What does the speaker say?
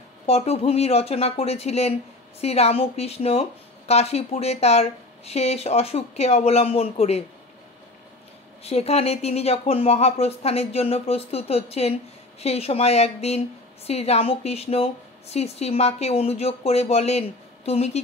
পটভূমি রচনা করেছিলেন শ্রী রামকৃষ্ণ কাশীপুরে তার শেষ অসুখকে অবলম্বন করে। সেখানে তিনি যখন মহাপ্রস্থানের জন্য প্রস্তুত হচ্ছেন, সেই সময় একদিন শ্রী রামকৃষ্ণ শ্রী শ্রী মাকে অনুযোগ করে বলেন, তুমি কি